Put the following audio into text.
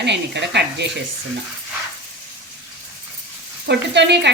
నేను ఇక్కడ కట్ చేసేస్తున్నా. పొట్టుతోనే.